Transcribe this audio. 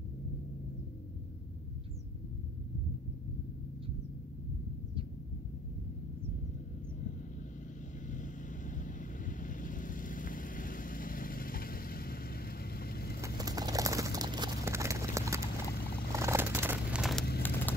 (no speech)